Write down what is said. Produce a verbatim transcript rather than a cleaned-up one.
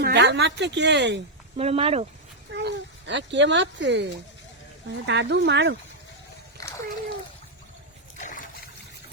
জাল মারছে কে? বলো মারো। আর কে মারছে? বলো, দাদু মারো।